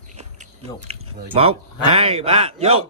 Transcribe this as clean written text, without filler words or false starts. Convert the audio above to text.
Vô. 1, 2, 3, vô.